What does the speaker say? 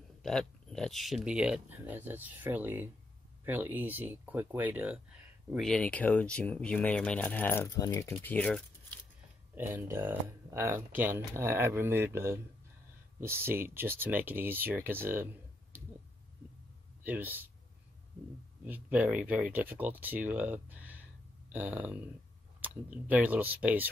That should be it. That's fairly easy, quick way to read any codes you may or may not have on your computer. And again, I removed the seat just to make it easier, because it was very, very difficult to very little space.